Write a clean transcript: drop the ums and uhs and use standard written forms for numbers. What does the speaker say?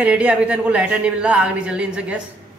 Ready. अभी तक इनको लाइटर नहीं मिल रहा, आग नहीं जल रही इनसे गैस।